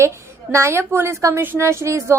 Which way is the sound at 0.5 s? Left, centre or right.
Right.